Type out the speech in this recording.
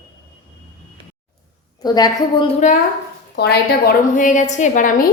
তো দেখো বন্ধুরা, কড়াইটা গরম হয়ে গেছে। এবার আমি